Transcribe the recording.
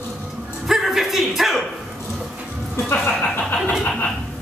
3 for 15, 2!